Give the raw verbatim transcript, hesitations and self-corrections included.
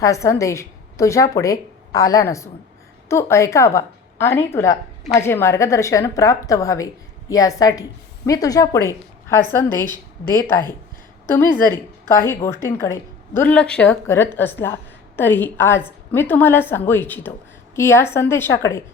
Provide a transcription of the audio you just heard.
हा संदेश तुझ्यापुढे आला नसून तू ऐकावा आणि तुला माझे मार्गदर्शन प्राप्त व्हावे यासाठी मी तुझ्यापुढे हा संदेश देत आहे. तुम्ही जरी काही गोष्टींकडे दुर्लक्ष करत असला तरीही आज मी तुम्हाला सांगू इच्छितो की या संदेशाकडे.